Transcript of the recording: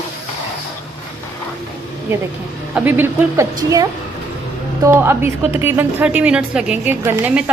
ये देखें अभी बिल्कुल कच्ची है, तो अब इसको तकरीबन 30 मिनट्स लगेंगे गलने में।